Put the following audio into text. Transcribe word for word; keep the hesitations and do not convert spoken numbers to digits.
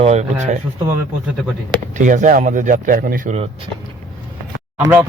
হ্যাঁ, সুস্থভাবে পৌঁছাতে পারি। ঠিক আছে, আমাদের যাত্রা এখনই শুরু হচ্ছে। আমরা।